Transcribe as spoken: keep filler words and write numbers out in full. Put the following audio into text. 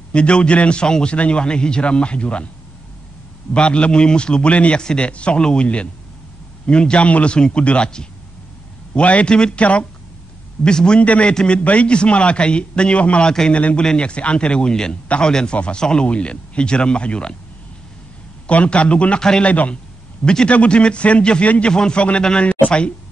Ñu jëw ji leen songu si, dañuy wax ne hijran mahjuran. Baat la muy muslu, bu leen yegg si de, soxla wuñ leen, ñun jàmm la suñ kuddi ràcc. Waaye tamit keroog bis buñ demee tamit bay gis malaaka yi, dañuy wax malaaka yi ne leen bu leen yegg si, enterré wuñ leen, taxaw leen foofa, soxla wuñ leen, hijran mahjuran. Kon kàddu gu naqari lay doon. Bi ci tegu tamit, seen jëf yañ jëfoon foog ne danañ leen fay.